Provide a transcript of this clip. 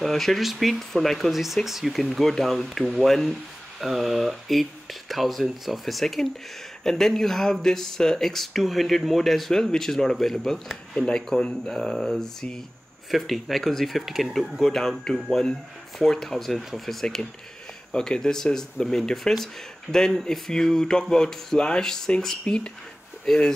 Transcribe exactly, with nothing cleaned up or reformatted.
Uh, shutter speed for Nikon Z six, you can go down to one uh, eight thousandths of a second, and then you have this uh, X two hundred mode as well, which is not available in Nikon uh, Z fifty. Nikon Z fifty can do, go down to one four thousandth of a second. Okay, this is the main difference. Then if you talk about flash sync speed, is